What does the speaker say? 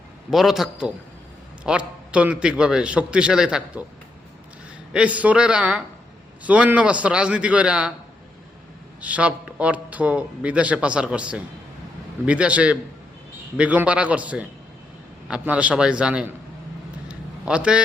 বড় থাকতো, অর্থনৈতিকভাবে শক্তিশালী থাকতো। এই চোরেরা 54 বছর রাজনীতি কইরা সব অর্থ বিদেশে পাচার করছে, বিদেশে বেগমপাড়া করছে, আপনারা সবাই জানেন। অতএব।